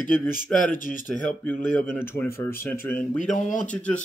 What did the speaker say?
To give you strategies to help you live in the 21st century. And we don't want you just